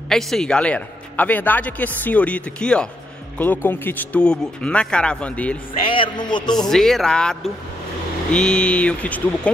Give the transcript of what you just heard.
É isso aí, galera. A verdade é que esse senhorito aqui, ó, colocou um kit turbo na Caravan dele. Zero no motor. Zerado. E um kit turbo com